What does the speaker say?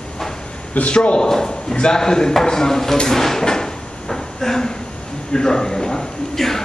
Distroller, exactly the person I was looking for. You're drunk again, huh? Yeah.